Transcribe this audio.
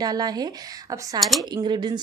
डाला है। अब सारे इंग्रेडिएंट्स।